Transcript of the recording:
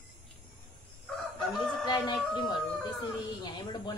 हामीले चाहिँ प्रायः नाइट क्रिमहरू त्यसरी यहीँबाट।